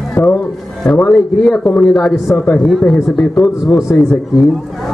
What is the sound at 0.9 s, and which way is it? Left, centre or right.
Speech, left.